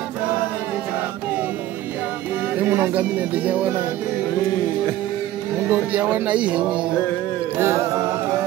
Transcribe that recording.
Me munu ongaminende tja wana. Mundu ya wana aihe.